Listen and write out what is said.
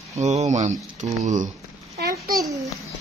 Oh, mantul. Mantul.